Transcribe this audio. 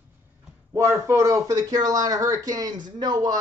Wire photo for the Carolina Hurricanes, Noah